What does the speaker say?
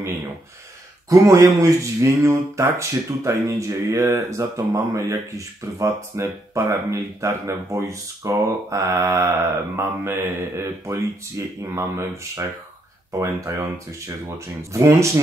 Ku mojemu zdziwieniu tak się tutaj nie dzieje, za to mamy jakieś prywatne, paramilitarne wojsko, mamy policję i mamy wszech pałętających się złoczyńców. Włącznie